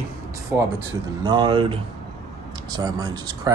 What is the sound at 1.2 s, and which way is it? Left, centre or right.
Speech, centre.